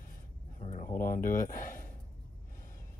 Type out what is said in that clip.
We're gonna hold on to it.